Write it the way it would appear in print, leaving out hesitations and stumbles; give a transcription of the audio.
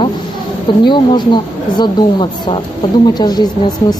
Под нее можно задуматься, подумать о жизни, о смысле.